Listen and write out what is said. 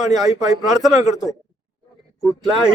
आणि आई पायी प्रार्थना करतो, कुठल्याही.